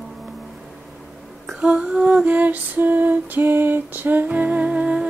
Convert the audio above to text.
고개를 숙이지.